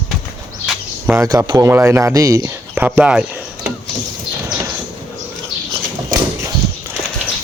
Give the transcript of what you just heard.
มากับพวงมาลัยนาดี้พับได้